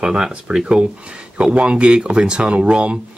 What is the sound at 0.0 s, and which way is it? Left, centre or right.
Speech, centre.